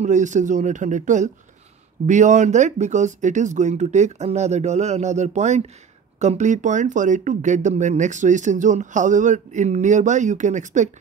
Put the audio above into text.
Resistance zone at 112. Beyond that, because it is going to take another dollar, another point, complete point for it to get the next resistance zone. However, in nearby you can expect